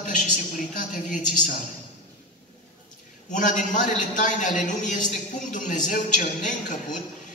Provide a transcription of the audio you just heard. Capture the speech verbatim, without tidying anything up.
Și securitatea vieții sale. Una din marile taine ale lumii este cum Dumnezeu cel neîncăput.